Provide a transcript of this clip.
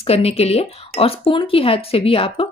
करने के लिए, और स्पून की हेल्प से भी आप।